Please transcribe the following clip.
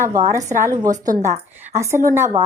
వారసురాలు వస్తుందా? అసలు నా